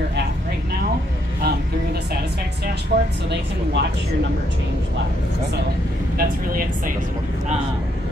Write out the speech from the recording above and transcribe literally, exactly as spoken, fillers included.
You're at right now um, through the Satisfax dashboard, so they can watch your number change live. So that's really exciting. Um,